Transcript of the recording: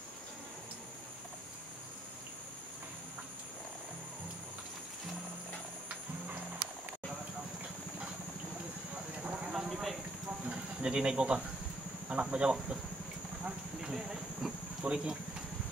Jadi naik koka. Anak bajawak tuh. Kuriknya.